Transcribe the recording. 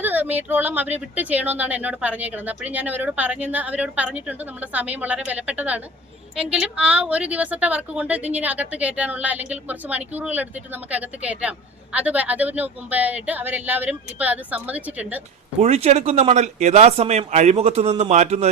മീറ്ററോളം അവർ വിട്ട് ചെയ്യണമെന്നാണ് എന്നോട് പറഞ്ഞേക്കുന്നത്. അപ്പോഴും ഞാൻ അവരോട് പറഞ്ഞിട്ടുണ്ട്, നമ്മുടെ സമയം വളരെ വിലപ്പെട്ടതാണ്. എങ്കിലും ആ ഒരു ദിവസത്തെ വർക്ക് കൊണ്ട് ഇതിങ്ങനെ അകത്ത് കയറ്റാനുള്ള, അല്ലെങ്കിൽ കുറച്ച് മണിക്കൂറുകൾ എടുത്തിട്ട് നമുക്ക് അകത്ത് കയറ്റാം. അതിന് മുമ്പായിട്ട് അവരെല്ലാവരും ഇപ്പൊ അത് സമ്മതിച്ചിട്ടുണ്ട്. കുഴിച്ചെടുക്കുന്ന മണൽ യഥാസമയം അഴിമുഖത്തു നിന്ന് മാറ്റുന്നതിന്.